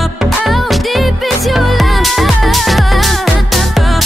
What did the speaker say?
How deep is your love?